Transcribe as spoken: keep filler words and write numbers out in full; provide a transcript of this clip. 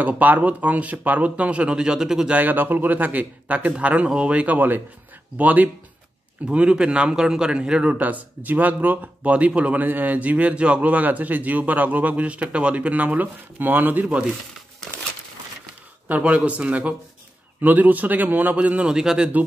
দেখো, পার্বত অংশ পার্বত্য অংশ নদী যতটুকু জায়গা দখল করে থাকে তাকে ধারণ অববাহিকা বলে। বদ্বীপ ভূমিরূপের নামকরণ করেন হেরোডোটাস। জিহ্বাগ্র বদ্বীপ হলো, মানে জিভের যে অগ্রভাগ আছে সেই জিহ্বার অগ্রভাগ বিশিষ্ট একটা বদ্বীপের নাম হলো মহানদীর বদ্বীপ। তারপরে কোশ্চেন দেখো, নদীর উৎস থেকে মোহনা পর্যন্ত নদীখাতে দু